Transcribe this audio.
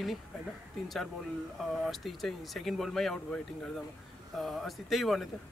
नि होइन, 3-4 बल अस्ति चाहिँ सेकेन्ड बलमै आउट भयो हिटिङ गर्दामा। अस्ति त्यही भनेको थियो।